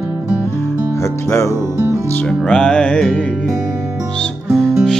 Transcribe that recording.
Her clothes and rice.